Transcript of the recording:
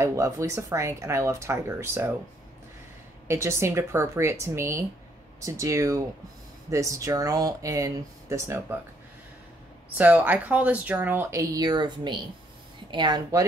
I love Lisa Frank and I love tigers, so it just seemed appropriate to me to do this journal in this notebook. So I call this journal A Year of Me. And what